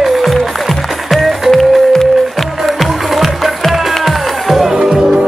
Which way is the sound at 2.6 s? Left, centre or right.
Centre.